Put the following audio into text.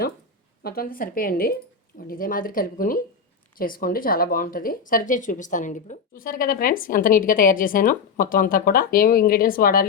మొత్తం అంతా సరిపోయండి. ఇదే మాదిరి కలుపుకుని చేసుకోండి, చాలా బాగుంటుంది. సర్వ్ చేసి చూపిస్తానండి ఇప్పుడు. చూసారు కదా ఫ్రెండ్స్, ఎంత నీట్గా తయారు చేశాను. మొత్తం అంతా కూడా ఏమి ఇంగ్రీడియంట్స్ వాడాలి.